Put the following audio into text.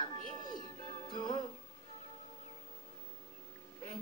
Amei.